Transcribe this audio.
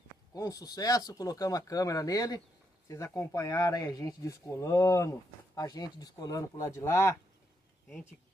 Com sucesso, colocamos a câmera nele. Vocês acompanharam aí a gente descolando pro lado de lá. A gente.